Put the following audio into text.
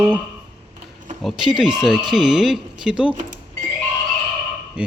키도 있어요. 키도. 예.